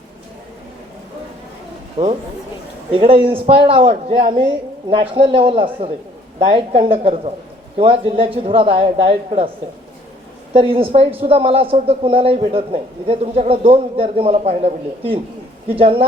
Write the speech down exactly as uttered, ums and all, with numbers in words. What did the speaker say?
हं? इकडे inspired award जे आम्ही नॅशनल लेवलला असतं ते डाएट कंडक्ट करतो किंवा जिल्ह्याची धुरा डाय डाएटकडे असते, तर इन्स्पायर्डसुद्धा मला असं वाटतं कुणालाही भेटत नाही. इथे तुमच्याकडे दोन विद्यार्थी मला पाहायला भेटले, तीन, की ज्यांना.